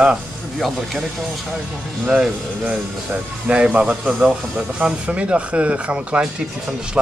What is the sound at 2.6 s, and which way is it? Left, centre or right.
Speech, right.